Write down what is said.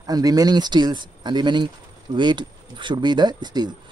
and remaining steels and remaining weight should be the steel.